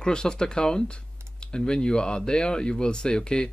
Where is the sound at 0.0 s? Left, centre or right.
Centre.